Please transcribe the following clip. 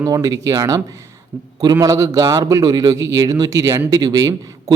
ഉയർന്നുകൊണ്ടിരിക്കുകയാണ്. കുരുമുളക് ഗാർബിൾഡ് ഒരു കിലോയ്ക്ക് 702 രൂപയും.